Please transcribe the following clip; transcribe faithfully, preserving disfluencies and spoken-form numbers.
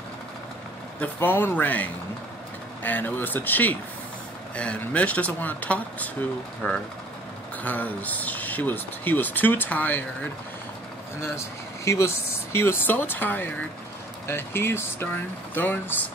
The phone rang, and it was the chief. And Mitch doesn't want to talk to her because she was he was too tired, and then he was he was so tired that he started throwing.